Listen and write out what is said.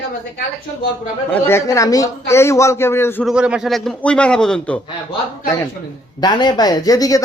Collection ভরপুর। আমরা মানে দেখেন, আমি এই ওয়াল ক্যাবিনেট শুরু করে মাশাআল্লাহ একদম ওই মাথা পর্যন্ত। হ্যাঁ, ভরপুর দেখেন কালেকশন। ডানে বায়ে যেদিকে।